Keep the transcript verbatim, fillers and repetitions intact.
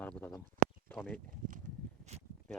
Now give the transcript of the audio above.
Budadım. Tommy.